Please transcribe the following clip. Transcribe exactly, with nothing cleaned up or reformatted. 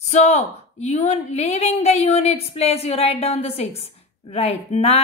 So, you leaving the units place, you write down the six. Right, nine.